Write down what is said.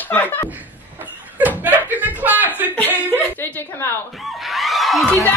Like, back in the closet, baby. JJ, come out. He's